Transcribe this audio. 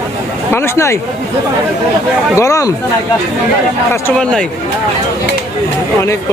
মানুষ নাই, গরম, কাস্টমার নাই অনেক।